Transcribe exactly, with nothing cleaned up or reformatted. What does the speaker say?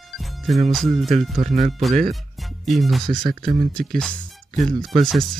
Tenemos el del torneo del poder y no sé exactamente qué es, qué, cuál sea este.